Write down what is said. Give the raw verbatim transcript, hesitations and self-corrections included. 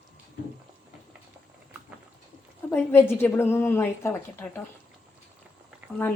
അപ്പോൾ വെജിറ്റബിളൊന്ന് നന്നായി തിളക്കട്ടെ കേട്ടോ. നല്ല.